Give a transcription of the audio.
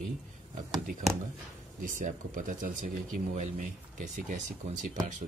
आपको दिखाऊंगा, जिससे आपको पता चल सके कि मोबाइल में कैसी कैसी कौन सी पार्ट्स।